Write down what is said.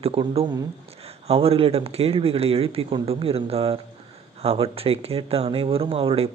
கொண்டும் அவர்களிடம் கேள்விகளை எழுப்பிக் கொண்டும் இருந்தார். அவற்றை கேட்ட அனைவரும் அவருடைய.